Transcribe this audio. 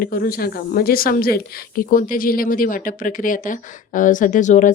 करून सांगा, म्हणजे समजेल की कोणत्या जिल्ह्यामध्ये वाटप प्रक्रिया आता सध्या जोरात.